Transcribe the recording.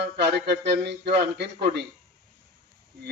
कार्यकर्त्यांनी किंवा आणखीन कोणी.